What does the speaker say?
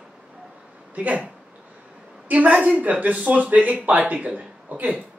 ठीक है, इमेजिन करते, सोचते एक पार्टिकल है, ओके।